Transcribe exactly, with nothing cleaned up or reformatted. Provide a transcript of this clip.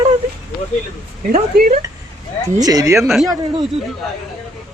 എടാ, തീടാ. ശരിയെന്നാ. നീ ആ ചോദിച്ചു.